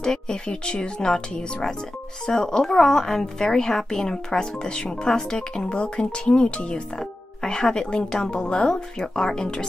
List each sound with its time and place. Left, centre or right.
0.0 s a woman's voice: centre
7.0 s a woman's voice: centre